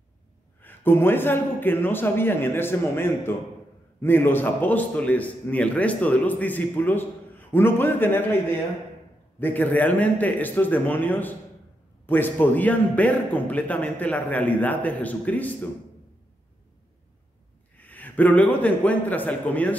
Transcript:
Como es algo que no sabían en ese momento, ni los apóstoles ni el resto de los discípulos, uno puede tener la idea de que realmente estos demonios pues podían ver completamente la realidad de Jesucristo. Pero luego te encuentras al comienzo